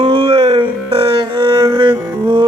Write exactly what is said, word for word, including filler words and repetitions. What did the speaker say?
টাকাটা।